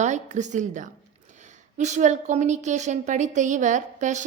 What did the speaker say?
Joy Crizildaa. Visual communication படித்த இவர்.